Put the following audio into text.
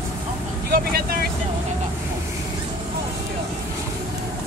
You gonna be here Thursday? Oh, yeah.